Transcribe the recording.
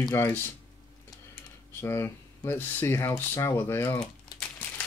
You guys. So let's see how sour they are.